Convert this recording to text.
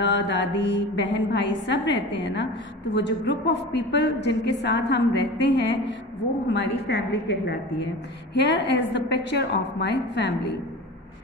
दादी, बहन भाई सब रहते हैं ना, तो वो जो group of people जिनके साथ हम रहते हैं वो हमारी फैमिली कहलाती है। Here is the picture of my family.